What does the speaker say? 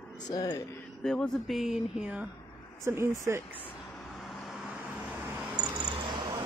So there was a bee in here, some insects.